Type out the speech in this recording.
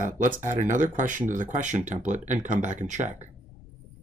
Let's add another question to the question template and come back and check.